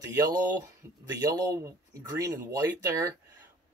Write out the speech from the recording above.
The yellow, green, and white there.